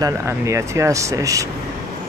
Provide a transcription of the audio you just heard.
امنیتی هستش.